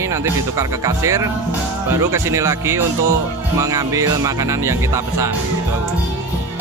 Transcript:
Nanti ditukar ke kasir, baru ke sini lagi untuk mengambil makanan yang kita pesan. Gitu.